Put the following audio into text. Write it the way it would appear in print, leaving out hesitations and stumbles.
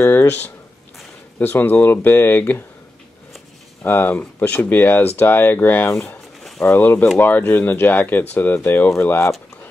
This one's a little big, but should be as diagrammed, or a little bit larger than the jacket so that they overlap.